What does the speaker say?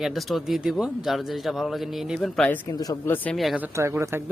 অ্যাড্রেসটাও দিয়ে দিব, যার যেটা ভালো লাগে নিয়ে নেবেন। প্রাইস কিন্তু সবগুলো সেমই 1000 টাকা করে থাকবে।